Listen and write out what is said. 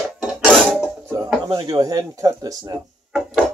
So I'm going to go ahead and cut this now.